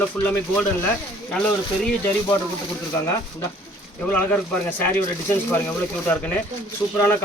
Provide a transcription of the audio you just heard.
ஃபுல்லாமே கோல்டனில் நல்ல ஒரு பெரிய ஜரி பார்டர் கொடுத்துருக்காங்க. இந்தா எவ்வளோ அழகாக இருக்கு பாருங்க. சாரியோட டிசைன்ஸ் பாருங்க, எவ்வளோ க்யூட்டாக இருக்குன்னு. சூப்பரான.